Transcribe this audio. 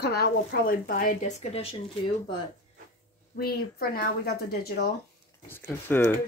Come out, we'll probably buy a disc edition too, but for now, we got the digital. It's got the.